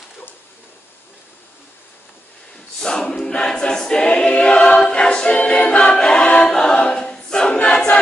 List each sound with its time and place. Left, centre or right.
2.9 s choir: centre
6.5 s a capella: centre
7.5 s choir: left